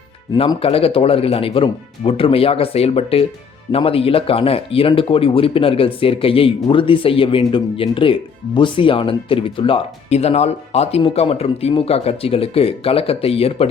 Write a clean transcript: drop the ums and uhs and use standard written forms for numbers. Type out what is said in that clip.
நம் கழக தோழர்கள் அனைவரும் ஒற்றுமையாக செயல்பட்டு நமது இலக்கான 2 கோடி உறுப்பினர்கள் சேர்க்கையை உறுதி செய்ய வேண்டும் என்று புஸ்ஸி ஆனந்த் தெரிவித்துள்ளார். இதனால் அதிமுக மற்றும் திமுக கட்சிகளுக்கு கலக்கத்தை ஏற்படுத்தி.